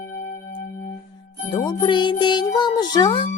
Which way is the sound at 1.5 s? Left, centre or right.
Centre.